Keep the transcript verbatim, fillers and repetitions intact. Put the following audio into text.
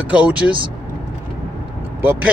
Coaches, but pay.